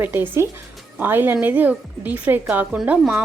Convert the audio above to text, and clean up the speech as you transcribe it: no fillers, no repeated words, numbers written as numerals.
పెట్టేసి ఆయిల్ అనేది deep fry కాకుండా.